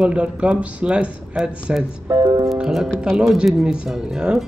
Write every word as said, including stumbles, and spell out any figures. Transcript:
dot com slash AdSense. Kalau kita login misalnya.